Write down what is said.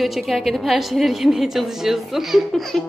Çekerken hep her şeyleri yemeye çalışıyorsun.